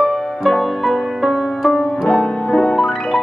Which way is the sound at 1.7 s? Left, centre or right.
Centre.